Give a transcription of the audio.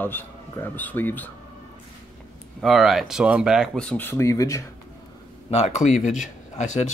Grab the sleeves. All right, so I'm back with some sleevage, not cleavage. I said